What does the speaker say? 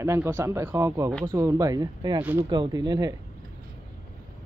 Đang có sẵn tại kho của Gỗ Cao su 47 nhé. Khách hàng có nhu cầu thì liên hệ.